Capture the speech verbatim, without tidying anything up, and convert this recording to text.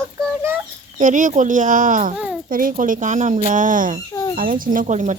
பெரிய கோழியா? பெரிய கோழி காணாம்ல, அதான் சின்ன கோழி மட்டும்.